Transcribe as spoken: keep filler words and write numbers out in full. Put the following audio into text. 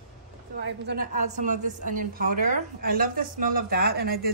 So I'm gonna add some of this onion powder. I love the smell of that, and I did.